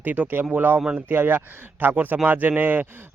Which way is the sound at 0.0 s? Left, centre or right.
Right.